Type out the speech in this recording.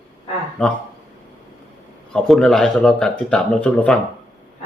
ค่ะ เนาะ ขอบคุณหลายๆสำหรับการติดตามรับชมรับฟัง